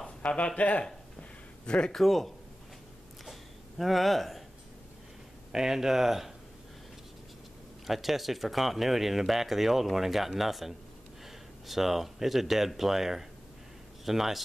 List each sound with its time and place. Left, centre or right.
0.2 s speech: left
1.7 s speech: centre
2.0 s speech: centre
3.3 s a sound: centre
5.5 s speech: centre
7.8 s speech: centre